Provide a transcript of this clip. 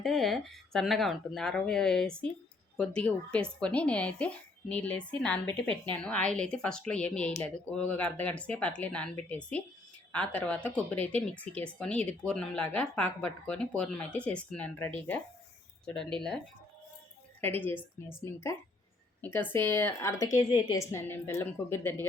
సన్నగా ఉంటుంది. అరవ వేసి కొద్దిగా ఉప్పు వేసుకొని నేనైతే నీళ్ళు వేసి నానబెట్టి పెట్టినాను. ఆయిల్ అయితే ఫస్ట్లో ఏమి వేయలేదు. ఒక అర్ధ గంట సేపు అట్లే నానబెట్టేసి ఆ తర్వాత కొబ్బరి అయితే మిక్సీకి వేసుకొని ఇది పూర్ణంలాగా పాకు పట్టుకొని పూర్ణం అయితే చేసుకున్నాను రెడీగా. చూడండి, ఇలా రెడీ చేసుకునేసి ఇంకా ఇంకా అర్ధ కేజీ అయితే వేసినాను నేను బెల్లం కొబ్బరి దండిగా.